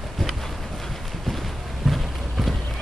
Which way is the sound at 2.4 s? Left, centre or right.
Centre.